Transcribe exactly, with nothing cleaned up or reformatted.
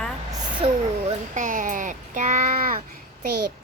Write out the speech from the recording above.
ศูนย์แปดเก้าเจ็ด